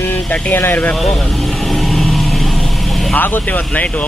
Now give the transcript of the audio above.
30 ಏನೋ ಇರಬೇಕು. ಆಗುತ್ತೆ ಇವತ್ತು ನೈಟ್.